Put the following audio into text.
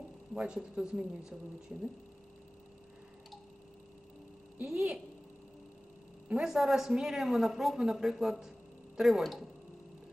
Бачите, тут змінюються величини. І ми зараз міряємо напругу, наприклад, 3 вольти.